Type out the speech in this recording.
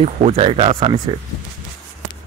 हो जाएगा आसानी से।